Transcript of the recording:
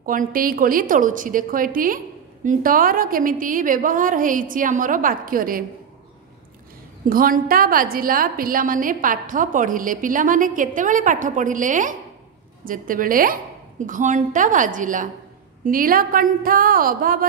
କଣ୍ଟେଇ କୋଳି ତୋଳୁଛି। ଦେଖ, ଏଠି ଣ୍ଟର କେମିତି ବ୍ୟବହାର ହେଇଛି ଆମର ବାକ୍ୟରେ। ଘଣ୍ଟା ବାଜିଲା, ପିଲାମାନେ ପାଠ ପଢ଼ିଲେ। ପିଲାମାନେ କେତେବେଳେ ପାଠ ପଢ଼ିଲେ? ଯେତେବେଳେ ଘଣ୍ଟା ବାଜିଲା। ନୀଳକଣ୍ଠ ଅଭାବ।